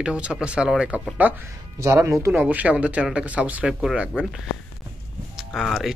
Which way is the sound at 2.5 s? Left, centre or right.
Right.